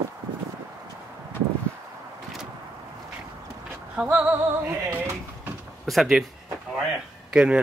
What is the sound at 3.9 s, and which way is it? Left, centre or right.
Music, right.